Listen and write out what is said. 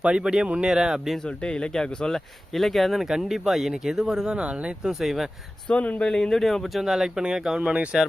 படிப்படியாக முன்னேறேன் அப்படின்னு சொல்லிட்டு இலக்கியாவுக்கு சொல்ல, இலக்கியா வந்து கண்டிப்பாக எனக்கு எது வருதோ நான் அனைத்தும் செய்வேன். ஸோ நண்பர்களே, இந்த வீடியோ பிடிச்சிருந்தா லைக் பண்ணுங்கள், கமெண்ட் பண்ணுங்கள், ஷேர்.